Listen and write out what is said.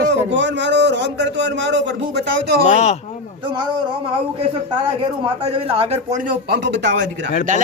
ભગવાન મારો રોમ કરતો અને મારો પ્રભુ બતાવતો હોય તો મારો રોમ આવું કહેશો કે તારા ઘેરું માતા જવેલા આગળ પોણીનો પંપ બતાવવા દીકરા.